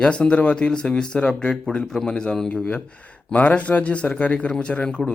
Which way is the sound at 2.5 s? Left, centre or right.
Left.